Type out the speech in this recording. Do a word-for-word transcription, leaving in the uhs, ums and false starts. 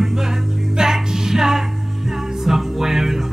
Perfection. Somewhere in a